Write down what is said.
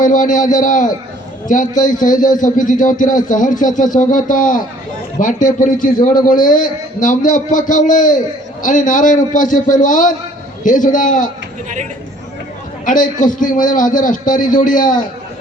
पैलवानी हजर आहे. त्यांचाही सहज समितीच्या वतीनं सहर्षाचं स्वागत आहे. बाटेपुरीची जोडगोळे नामदेव अप्पा कावळे आणि नारायण उपासे पैलवान हे सुद्धा अडे कुस्तीमध्ये हजर असणारी जोडी आहे.